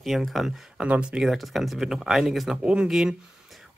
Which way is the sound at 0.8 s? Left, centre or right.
Right.